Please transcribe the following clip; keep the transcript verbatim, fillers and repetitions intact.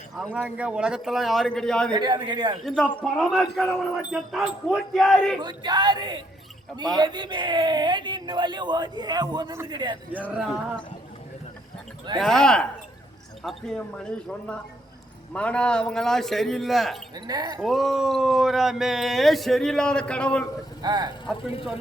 அவங்க அங்க உலகத்தெல்லாம் யாரும் கிடையாது. கிடையாது கிடையாது. இந்த பரம கடவுளை வச்சத்தான் கூத்தியாரு. கூத்தாரு. நீ எதுவுமே நீ இன்ன வரையும் ஓதியே ஓதுறது கிடையாது. எர்ரா. ஏ, அப்ப என் மனைவி சொன்னா, மானா அவங்கெல்லாம் சரியில்லை, என்ன? பூராமே சரியில்லாத கடவுள் ஆ. அப்படின்னு சொன்ன.